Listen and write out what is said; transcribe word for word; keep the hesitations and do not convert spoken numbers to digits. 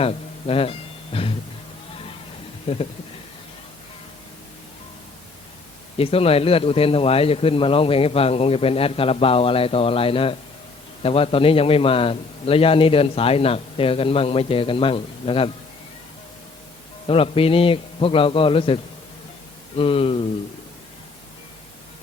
ากนะฮะ อีกสักหน่อยเลือดอุเทนถวายจะขึ้นมาร้องเพลงให้ฟังคงจะเป็นแอดคาราบาวอะไรต่ออะไรนะ แต่ว่าตอนนี้ยังไม่มาระยะนี้เดินสายหนักเจอกันมั่งไม่เจอกันมั่งนะครับ สำหรับปีนี้พวกเราก็รู้สึก อืม